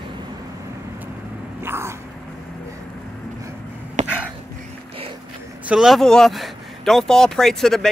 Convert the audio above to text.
So level up. Don't fall prey to the